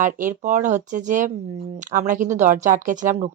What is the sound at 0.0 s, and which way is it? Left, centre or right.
A woman's voice, right.